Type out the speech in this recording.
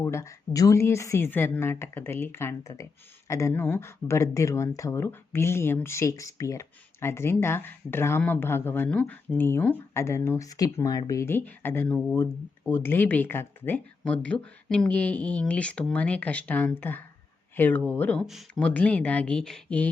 ಕೂಡ Julius Caesar ನಾಟಕದಲ್ಲಿ ಕಾಣ್ತದೆ. ಅದನ್ನು ಬರೆದಿರುವಂಥವರು ವಿಲಿಯಂ ಶೇಕ್ಸ್ಪಿಯರ್. ಆದ್ದರಿಂದ ಡ್ರಾಮಾ ಭಾಗವನ್ನು ನೀವು ಅದನ್ನು ಸ್ಕಿಪ್ ಮಾಡಬೇಡಿ, ಅದನ್ನು ಓದಲೇಬೇಕಾಗ್ತದೆ. ಮೊದಲು ನಿಮಗೆ ಈ ಇಂಗ್ಲೀಷ್ ತುಂಬಾ ಕಷ್ಟ ಅಂತ ಹೇಳುವವರು ಮೊದಲನೇದಾಗಿ.